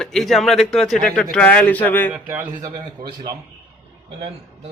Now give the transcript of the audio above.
এই যে আমরা দেখতে পাচ্ছি এটা একটা ট্রায়াল হিসাবে। ট্রায়াল হিসাবে আমি করেছিলাম, বুঝলেন।